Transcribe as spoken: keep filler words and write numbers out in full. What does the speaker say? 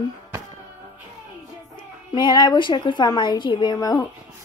Man, I wish I could find my T V remote.